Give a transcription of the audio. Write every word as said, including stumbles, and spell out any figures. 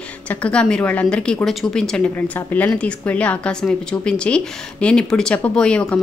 చక్కగా మీరు వాళ్ళందరికీ కూడా చూపించండి ఫ్రెండ్స్. ఆ పిల్లల్ని తీసుకువెళ్ళి ఆకాశం వైపు చూపించి నేను ఇప్పుడు చెప్పబోయే ఒక